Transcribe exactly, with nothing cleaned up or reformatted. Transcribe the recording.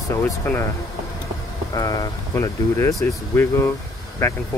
So it's gonna uh, gonna do this. It's wiggle back and forth.